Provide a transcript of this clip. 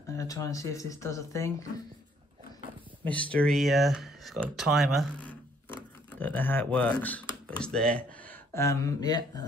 I'm gonna try and see if this does a thing. Mystery, it's got a timer. Don't know how it works, but it's there. Yeah.